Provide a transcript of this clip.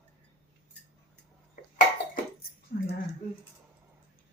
అలా.